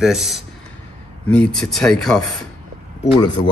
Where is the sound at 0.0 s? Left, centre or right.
Centre.